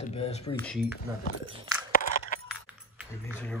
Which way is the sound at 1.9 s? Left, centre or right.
Left.